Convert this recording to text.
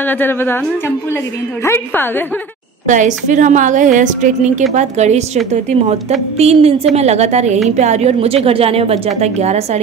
लगा जरा बताना। चंपू लग रही है थोड़ी। हट पागल। गाइस फिर हम आ गए हेयर स्ट्रेटनिंग के बाद गणेश चतुर्थी महोत्सव। 3 दिन से मैं लगातार यहीं पे आ रही हूँ और मुझे घर जाने में बच जाता है 11,